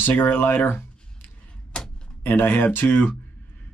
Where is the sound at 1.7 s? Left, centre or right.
Left.